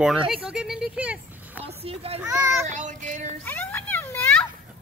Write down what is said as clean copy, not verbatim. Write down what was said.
Corner. Hey, go get Mindy a kiss. I'll see you guys later, alligators. I don't want your mouth.